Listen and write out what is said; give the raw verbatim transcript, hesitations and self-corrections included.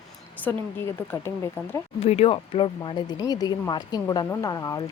So ನಿಮ್ಗೆ ಈಗ ಇದು ಕಟಿಂಗ್ ಬೇಕಂದರೆ ವಿಡಿಯೋ ಅಪ್ಲೋಡ್ ಮಾಡಿದ್ದೀನಿ. ಇದೀಗಿನ ಮಾರ್ಕಿಂಗ್ ಕೂಡ ನಾನು ಆಲ್ರೆಡಿ.